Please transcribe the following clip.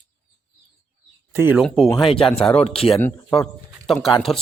ที่หลวงปู่ให้อาจารย์สาโรธเขียนเพราะต้องการทด